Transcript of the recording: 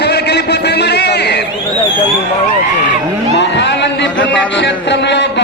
చివరికి వెళ్ళిపోతాయి మరి. మహానంది పుణ్యక్షేత్రంలో.